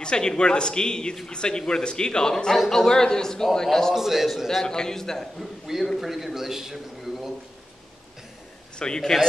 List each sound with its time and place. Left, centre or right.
0.0 s a man's voice: centre
3.9 s a man's voice: centre
5.9 s a man's voice: centre
8.7 s a man's voice: centre